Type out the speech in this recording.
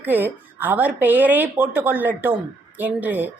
அவர் பெயரே போட்டுக்கொள்ளட்டும் என்று.